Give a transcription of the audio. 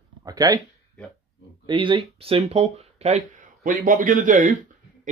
Okay? Yep. Easy, simple. Okay. What we're going to do